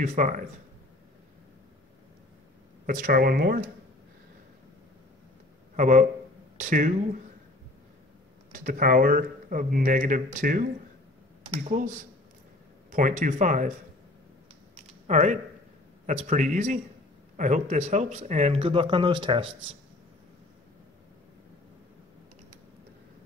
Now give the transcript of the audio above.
5. Let's try one more. How about 2 to the power of negative 2 equals 0.25. All right, that's pretty easy. I hope this helps, and good luck on those tests.